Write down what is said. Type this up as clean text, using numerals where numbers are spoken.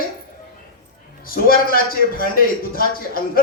सुवर्णाचे भांडे, दुधाचे अंधण.